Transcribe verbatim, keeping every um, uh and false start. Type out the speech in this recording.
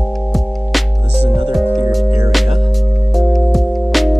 This is another cleared area.